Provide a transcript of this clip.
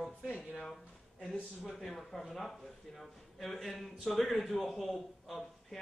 Own thing, you know, and this is what they were coming up with, you know, and so they're going to do a whole panel.